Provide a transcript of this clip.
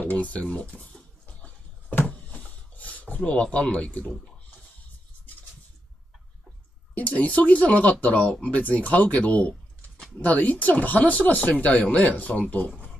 温泉の。それはわかんないけど。いっちゃん、急ぎじゃなかったら別に買うけど、ただいっちゃんと話がしてみたいよね、ちゃんと。